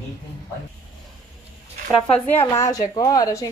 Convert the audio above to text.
Pra fazer a laje agora, a gente